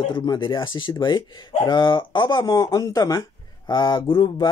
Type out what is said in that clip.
रूपमा धेरै आशिषित भएँ। र अब म अन्तमा गुरु।